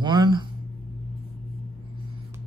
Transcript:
One.